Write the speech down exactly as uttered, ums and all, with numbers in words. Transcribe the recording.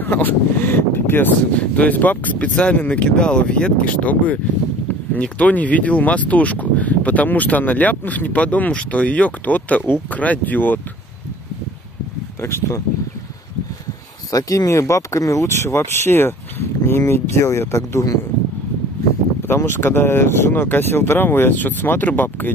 Пипец. То есть бабка специально накидала ветки, чтобы никто не видел мостушку. Потому что она, ляпнув, не подумала, что ее кто-то украдет. Так что с такими бабками лучше вообще не иметь дел, я так думаю. Потому что когда я с женой косил траву, я что-то смотрю, бабка